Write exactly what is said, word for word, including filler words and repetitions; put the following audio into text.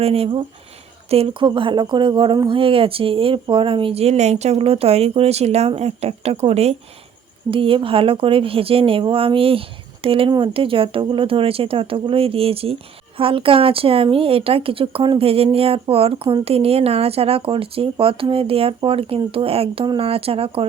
নেব। তেল খুব ভালো করে গরম হয়ে গেছে। এরপর আমি যে ল্যাংচাগুলো তৈরি করেছিলাম একটা একটা করে দিয়ে ভালো করে ভেজে নেব। আমি তেলের মধ্যে যতগুলো ধরেছে ততগুলোই দিয়েছি। হালকা আছে আমি এটা কিছুক্ষণ ভেজে নেওয়ার পর খুন্তি নিয়ে নাড়াচাড়া করছি। প্রথমে দেওয়ার পর কিন্তু একদম নাড়াচাড়া করে।